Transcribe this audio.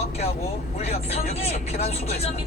학회하고 물리학회는 여기서 피난수도에서.